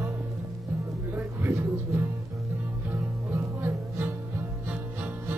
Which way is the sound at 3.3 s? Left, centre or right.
Right.